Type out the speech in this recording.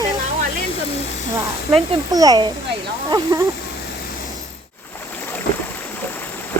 แต่เราอ่ะเล่นจน ว่าเล่นจนเปื่อย เปื่อยแล้วอะ